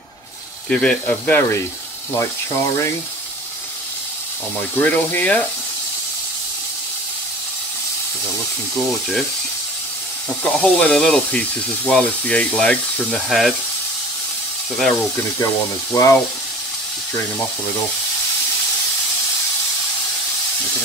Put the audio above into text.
Give it a very light charring on my griddle here. They're looking gorgeous. I've got a whole lot of little pieces as well as the 8 legs from the head, so they're all going to go on as well. Just drain them off a little. They're going to